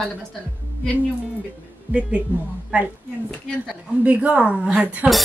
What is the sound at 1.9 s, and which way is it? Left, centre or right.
Speech, centre.